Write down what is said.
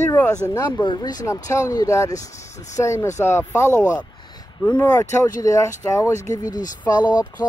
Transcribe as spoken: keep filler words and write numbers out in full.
Zero as a number, the reason I'm telling you that is the same as a follow-up. Remember I told you that I always give you these follow-up